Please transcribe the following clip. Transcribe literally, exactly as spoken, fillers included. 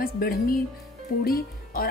बिढ़मी पूड़ी और।